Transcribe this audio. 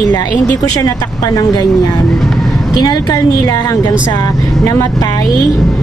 Nila, eh, hindi ko siya natakpan ng ganyan. Kinalkal nila hanggang sa namatay.